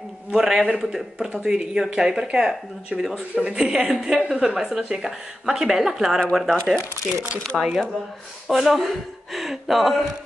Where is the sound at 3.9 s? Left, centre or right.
Centre.